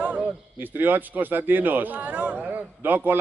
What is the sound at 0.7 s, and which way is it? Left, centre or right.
Speech, right.